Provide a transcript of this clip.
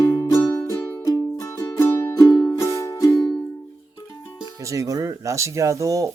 그래서 이거를 라스기아도.